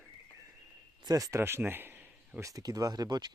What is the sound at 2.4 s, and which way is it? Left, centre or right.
Speech, right.